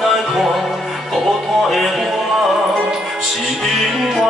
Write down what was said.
来看，孤单的我是永远。